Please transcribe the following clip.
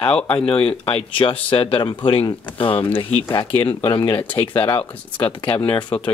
Out. I know I just said that I'm putting the heat pack in, but I'm going to take that out because it's got the cabin air filter.